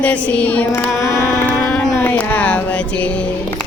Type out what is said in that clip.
સીવાન આવજે.